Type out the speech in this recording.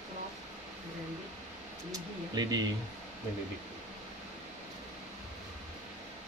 Lidi ya. Lidi, Lidi.